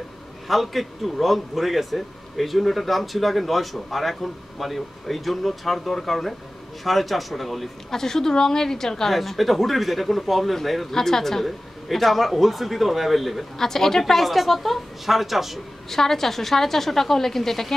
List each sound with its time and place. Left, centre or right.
0.5 s a man's voice: centre
7.9 s a woman's voice: centre
9.1 s a man's voice: centre
11.4 s a man's voice: centre
13.6 s a woman's voice: centre
14.2 s a man's voice: centre
15.9 s a woman's voice: centre